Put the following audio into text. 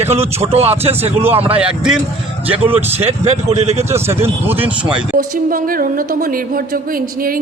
যেগুলো ছোট আছে সেগুলো আমরা একদিন, যেগুলো সেট ভেট করে রেখেছে সেদিন দুদিন সময় দিই। পশ্চিমবঙ্গের অন্যতম নির্ভরযোগ্য ইঞ্জিনিয়ারিং।